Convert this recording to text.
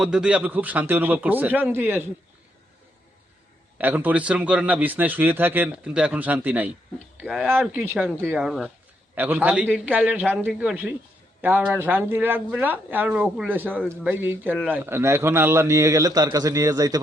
মধ্যে দিয়ে আপনি খুব শান্তি অনুভব করছেন। খুব শান্তি আছে। এখন পরিশ্রম করেন না, বিছনায় শুয়ে থাকেন, কিন্তু এখন শান্তি নাই। আর কি শান্তি আমরা? এখন খালি শান্তির কালে শান্তি করছি, এখন আর শান্তি লাগবে না, এখন ওকুলে বাইরে চাল্লাই। না, এখন আল্লাহ নিয়ে গেলে তার কাছে নিয়ে যাইতে।